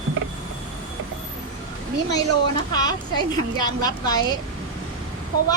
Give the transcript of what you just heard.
นี่ไมโลนะคะ ใช้หนังยางรัดไว้ เพราะว่า